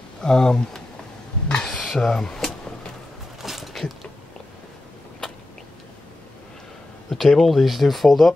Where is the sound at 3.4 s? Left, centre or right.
Centre.